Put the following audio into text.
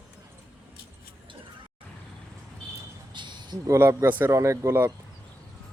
গোলাপ গাছের অনেক গোলাপ।